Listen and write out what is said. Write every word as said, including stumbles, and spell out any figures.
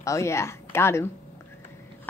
Oh yeah, got him.